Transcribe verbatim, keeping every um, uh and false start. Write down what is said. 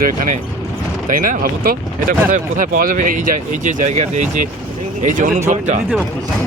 এখানে, তাই না? ভাবো তো, এটা কোথায় কোথায় পাওয়া যাবে? এই এই যে জায়গার এই যে এই যে অনুভবটা। নিতে পারতিস।